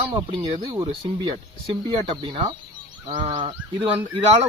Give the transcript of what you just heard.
அப்படிங்கிறது ஒரு symbiote. Symbiote அப்படின்னா இது வந்து இதால